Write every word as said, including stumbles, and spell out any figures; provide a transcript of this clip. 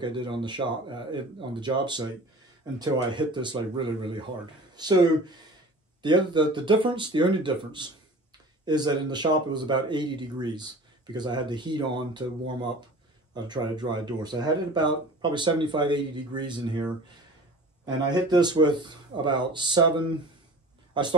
I did on the shop, uh, on the job site, until I hit this like really, really hard. So the, other, the, the difference, the only difference is that in the shop it was about eighty degrees because I had the heat on to warm up, uh, to try to dry a door. So I had it about probably seventy-five, eighty degrees in here. And I hit this with about seven, I started